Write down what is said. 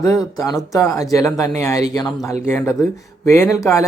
അത് തണുത്ത ജലം തന്നെയായിരിക്കണം നൽകേണ്ടത്. വേനൽക്കാല.